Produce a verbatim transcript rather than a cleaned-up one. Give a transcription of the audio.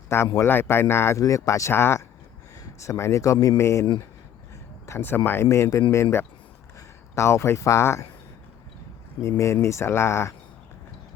ตามหัวไร่ปลายนาที่เรียกป่าช้า สมัยนี้ก็มีเมน ทันสมัยเมนเป็นเมนแบบ เตาไฟฟ้า มีเมนมีศาลา